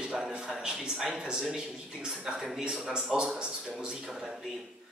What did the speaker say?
Deine Feier, spielst einen persönlichen Lieblingslied nach dem nächsten und tanzt ausgelassen zu der Musik über dein Leben.